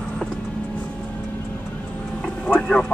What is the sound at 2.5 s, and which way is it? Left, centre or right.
Speech, centre.